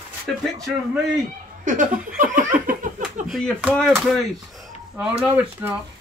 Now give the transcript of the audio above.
It's a picture of me. For your fireplace. Oh no, it's not.